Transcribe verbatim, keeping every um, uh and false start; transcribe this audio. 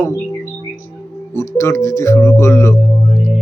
উত্তর দিতে শুরু করলো।